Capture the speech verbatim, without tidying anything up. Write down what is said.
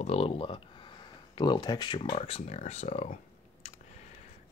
The little, uh, the little texture marks in there. So.